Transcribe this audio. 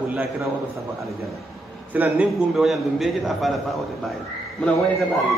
Lakira woto safa alijana. Silaŋ niŋ kuŋ be wo ɲaŋ duŋ, bee jeta faa la, faa wo te baayi. Muŋ na wo ite baayi?